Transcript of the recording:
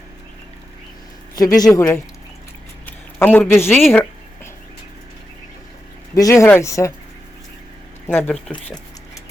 Все, біжи гуляй. Амур, біжи, біжи грайся. На, Бертуся.